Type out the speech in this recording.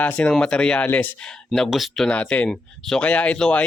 Ng materyales na gusto natin. So kaya ito ay